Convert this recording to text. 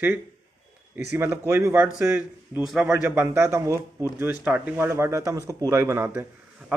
ठीक, इसी मतलब कोई भी वर्ड से दूसरा वर्ड जब बनता है तो हम वो जो स्टार्टिंग वाला वर्ड रहता है हम उसको पूरा ही बनाते हैं। अब।